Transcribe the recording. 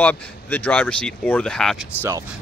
The driver's seat or the hatch itself.